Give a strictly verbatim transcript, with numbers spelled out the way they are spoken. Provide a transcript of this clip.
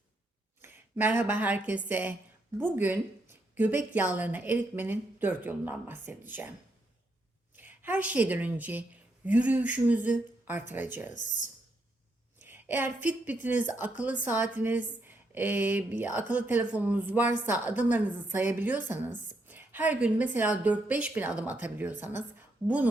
Merhaba herkese. Bugün göbek yağlarını eritmenin dört yolundan bahsedeceğim. Her şeyden önce yürüyüşümüzü artıracağız. Eğer Fitbit'iniz, akıllı saatiniz, bir akıllı telefonunuz varsa adımlarınızı sayabiliyorsanız, her gün mesela dört beş bin adım atabiliyorsanız bunu